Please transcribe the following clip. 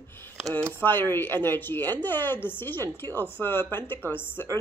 Fiery energy and the decision, Two of Pentacles.